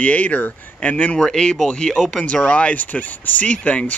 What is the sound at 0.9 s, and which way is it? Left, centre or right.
Speech, left.